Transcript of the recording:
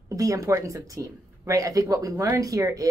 The importance of team, right? I think what we learned here